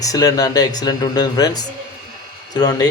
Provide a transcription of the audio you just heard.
Excellent అంటే excellent ఉంటుంది friends. చూడండి.